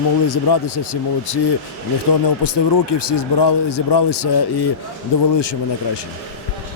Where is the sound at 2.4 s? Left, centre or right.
Left.